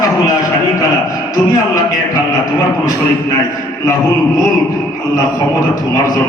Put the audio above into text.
লা শারীকা লা, তুমি আল্লাহ এক আল্লাহ, তোমার কোনো শরীক নাই। লাহুল মুলক, আল্লাহ ক্ষমতা তোমার জন্য।